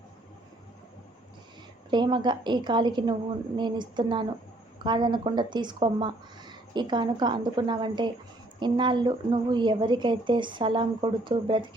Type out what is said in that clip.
ప్రేమగా ఈ కాలికి నువ్వు నేను ఇస్తున్నాను, కాదనకుండా తీసుకో అమ్మా. ఈ కానుక అందుకున్నావంటే ఇన్నాళ్ళు నువ్వు ఎవరికైతే సలాం కొడుతూ బ్రతికి.